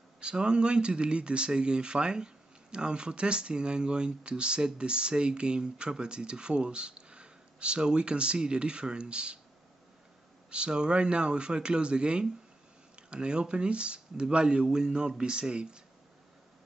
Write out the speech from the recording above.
So I'm going to delete the save game file, and for testing I'm going to set the save game property to false so we can see the difference. So right now if I close the game and I open it, the value will not be saved.